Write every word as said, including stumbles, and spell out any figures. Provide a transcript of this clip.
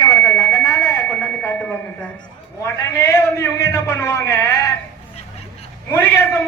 அவர்கள் அதனால கொண்டாந்து காட்டுவாங்க சார். உடனே வந்து இவங்க என்ன பண்ணுவாங்க, முருகேசன்.